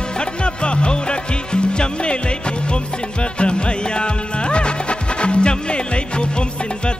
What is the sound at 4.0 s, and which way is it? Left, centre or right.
Music, left.